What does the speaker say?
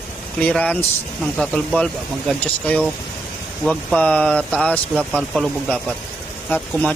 Clearance ng throttle valve, mag-adjust kayo. Huwag pa taas, palubog dapat. At kung